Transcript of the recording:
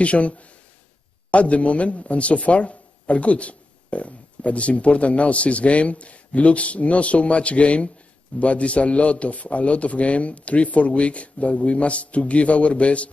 At the moment and so far are good. But it's important now this game looks not so much game, but it's a lot of game, 3-4 weeks that we must to give our best.